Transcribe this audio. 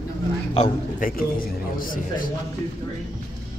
Oh, he's going to be able to see us. 1, 2, 3.